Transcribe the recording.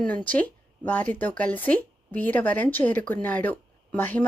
నుంచి వారితో కలిసి వీరవరం చేరుకున్నాడు. మహిమ.